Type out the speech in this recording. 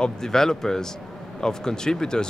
Of developers, of contributors.